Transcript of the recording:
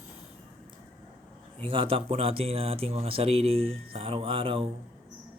Ingatan po natin ang ating mga sarili sa araw-araw.